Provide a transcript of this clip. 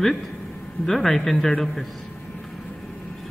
With the right hand side of S.